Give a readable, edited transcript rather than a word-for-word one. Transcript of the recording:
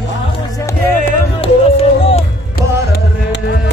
Tiempo para.